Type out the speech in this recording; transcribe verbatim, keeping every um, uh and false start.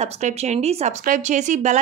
Subscribe చేయండి. Subscribe చేసి bell.